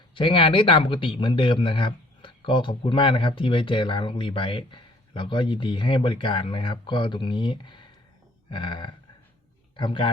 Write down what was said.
ใช้งานได้ตามปกติเหมือนเดิมนะครับ ก็ขอบคุณมากนะครับที่ไว้ใจร้านล็อกรีไบค์เราก็ยินดีให้บริการนะครับ ก็ตรงนี้ ทำการ